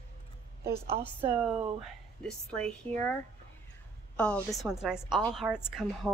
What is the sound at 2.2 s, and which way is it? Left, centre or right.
Speech, centre.